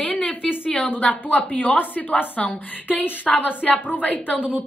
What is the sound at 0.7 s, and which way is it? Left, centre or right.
A woman's voice, left.